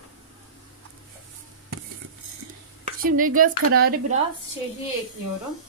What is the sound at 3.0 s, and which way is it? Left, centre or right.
Speech, centre.